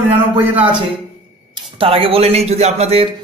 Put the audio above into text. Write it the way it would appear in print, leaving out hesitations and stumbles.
99 যেটা আছে, তার আগে বলে নিই, যদি আপনাদের